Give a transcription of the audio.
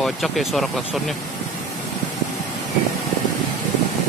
Kocak ya suara klaksonnya.